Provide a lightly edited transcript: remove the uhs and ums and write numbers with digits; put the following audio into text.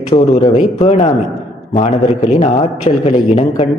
பெற்றோர் உறவை பேணாமை, மாணவர்களின் ஆற்றல்களை இனங்கண்டு.